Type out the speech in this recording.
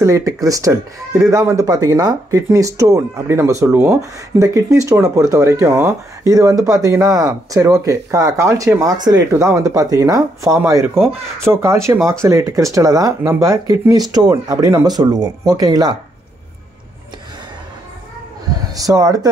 Crystal இதுதான் வந்து பார்த்தீங்கன்னா கிட்னி ஸ்டோன் அப்படின்னு நம்ம சொல்லுவோம். இந்த கிட்னி ஸ்டோனை பொறுத்த வரைக்கும் இது வந்து பார்த்தீங்கன்னா சரி okay, calcium oxalate தான் வந்து பார்த்தீங்கன்னா ஃபார்ம் ஆகிருக்கும். So calcium oxalate கிறிஸ்டலை தான் நம்ம கிட்னி ஸ்டோன் அப்படின்னு நம்ம சொல்லுவோம். ஓகேங்களா? ஸோ அடுத்த